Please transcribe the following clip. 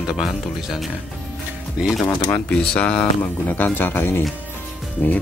Teman-teman tulisannya. Ini teman-teman bisa menggunakan cara ini. Ini.